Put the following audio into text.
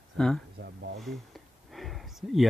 Huh? Is that Baldy? Yeah.